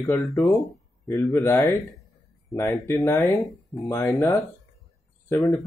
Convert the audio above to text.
Equal to will be write 99 minus 75.